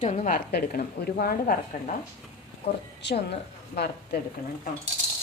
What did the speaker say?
ഒന്ന് വറുത്തെടുക്കണം, ഒരുപാട് വറുക്കണ്ട, കുറച്ചൊന്ന് വറുത്തെടുക്കണം കേട്ടോ.